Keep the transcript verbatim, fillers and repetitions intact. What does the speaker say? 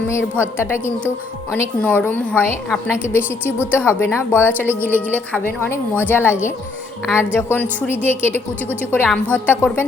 আমের ভর্তাটা কিন্তু অনেক নরম হয়, আপনাকে বেশি চিবুতে হবে না, বলা চলে গিলে গিলে খাবেন, অনেক মজা লাগে। আর যখন ছুরি দিয়ে কেটে কুচি কুচি করে আম ভর্তা করবেন।